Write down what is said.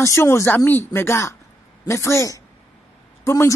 Attention aux amis, mes gars, mes frères.